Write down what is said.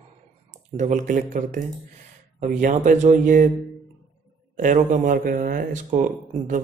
Double click करते हैं। अब यहाँ पे जो ये एरो का मार्क आ रहा है इसको।